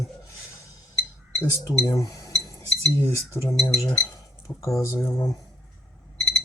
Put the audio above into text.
Тестуємо. З цієї сторони вже показую вам.